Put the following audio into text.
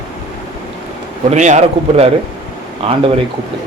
உடனே யாரை கூப்பிடுறாரு? ஆண்டவரை கூப்பிடுகிறார்.